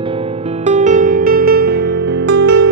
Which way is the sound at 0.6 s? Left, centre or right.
Right.